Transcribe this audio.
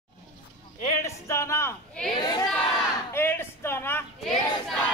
Ads जाना, ads जाना.